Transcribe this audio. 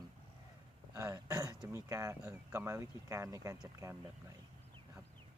จะมีการกรรมวิธีการในการจัดการแบบไหนนะครับ